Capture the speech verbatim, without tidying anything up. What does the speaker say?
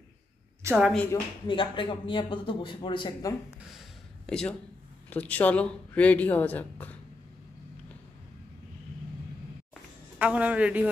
চল, আমি এই যে makeup take up নিয়ে আপাতত বসে পড়েছি একদম, এই যে। তো চলো রেডি হওয়া যাক। এখন আমি রেডি।